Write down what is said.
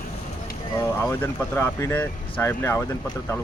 આવેદનપત્ર આપીને સાહેબને આવેદનપત્ર તાલુકા.